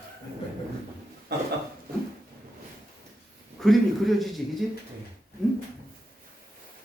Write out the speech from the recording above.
응? 그림이 그려지지, 그지? 응?